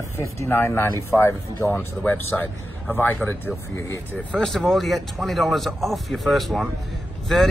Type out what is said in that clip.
$59.95 if you go onto the website. Have I got a deal for you here today? First of all, you get $20 off your first one, 30.